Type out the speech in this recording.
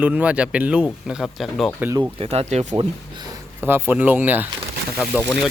ลุ้นว่าจะเป็นลูกนะครับ จากดอกเป็นลูก แต่ถ้าเจอฝน สภาพฝนลงเนี่ยนะครับ ดอกพวกนี้ก็